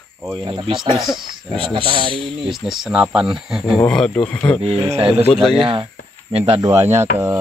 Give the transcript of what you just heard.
Oh, ini bisnis. Bisnis hari ini. Bisnis senapan. Waduh. Jadi saya itu sebenarnya minta doanya ke